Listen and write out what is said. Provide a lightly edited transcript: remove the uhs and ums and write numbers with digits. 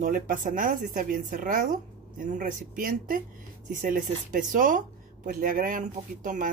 No le pasa nada si está bien cerrado en un recipiente. Si se les espesó, pues le agregan un poquito más.